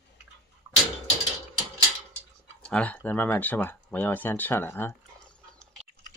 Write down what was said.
好了，咱慢慢吃吧，我要先撤了啊。